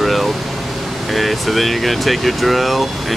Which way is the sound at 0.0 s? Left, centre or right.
Centre.